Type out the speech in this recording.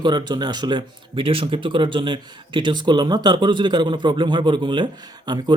করার জন্য আসলে ভিডিও সংক্ষিপ্ত করার জন্য ডিটেলস করলাম না। তারপরেও যদি কারো কোনো প্রবলেম হয় বর্গমূলে আমি করে।